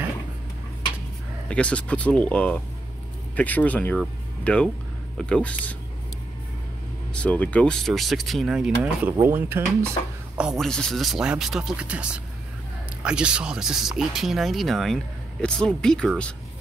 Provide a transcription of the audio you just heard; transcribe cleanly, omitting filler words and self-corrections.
I guess this puts little pictures on your dough of ghosts. So the ghosts are $16.99 for the rolling pins. Oh, what is this? Is this lab stuff? Look at this. I just saw this. This is $18.99. It's little beakers.